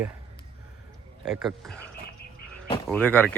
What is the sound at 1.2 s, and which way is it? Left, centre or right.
Speech, centre.